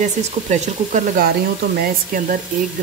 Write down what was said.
जैसे इसको pressure cooker लगा रही हूँ तो मैं इसके अंदर एक